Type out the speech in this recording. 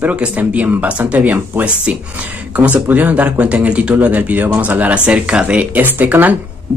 Espero que estén bien, bastante bien. Pues sí, como se pudieron dar cuenta en el título del video, vamos a hablar acerca de este canal.